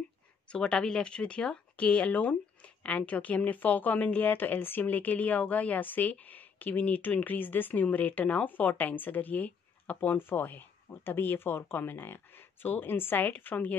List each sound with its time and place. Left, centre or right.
0.5 s a woman's voice: centre
10.1 s speech: left